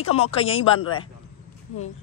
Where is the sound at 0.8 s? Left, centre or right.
Left.